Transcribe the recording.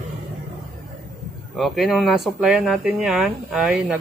Okay, nung nasupplyan natin yan, ay